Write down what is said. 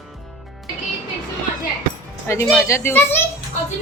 आणि माझ्या दिवस.